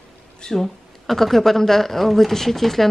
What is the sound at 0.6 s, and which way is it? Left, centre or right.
Speech, centre.